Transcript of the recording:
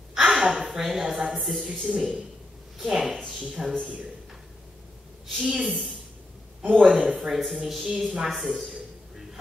I have a friend that is like a sister to me, Candace. She comes here. She's more than a friend to me. She's my sister.